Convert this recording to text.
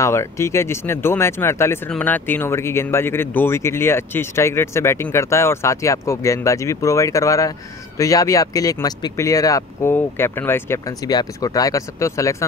ठीक है, जिसने 2 मैच में 48 रन बनाए, 3 ओवर की गेंदबाजी करी, 2 विकेट लिए, अच्छी स्ट्राइक रेट से बैटिंग करता है और साथ ही आपको गेंदबाजी भी प्रोवाइड करवा रहा है। तो यह भी आपके लिए एक must pick player है। आपको captain vice captaincy भी आप इसको ट्राई कर सकते हो। सिलेक्शन।